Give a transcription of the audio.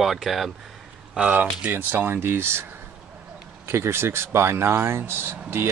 Quadcab. Be installing these Kicker 6x9s,